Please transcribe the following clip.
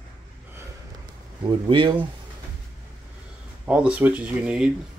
Wood wheel. All the switches you need.